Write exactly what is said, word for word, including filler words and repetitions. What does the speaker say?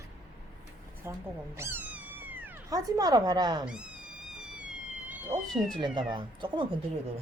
사람 보고 온다. 하지 마라, 바람. 또 신경질 낸다 봐. 조금만 건드려도.